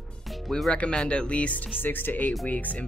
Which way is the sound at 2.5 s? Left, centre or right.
Left.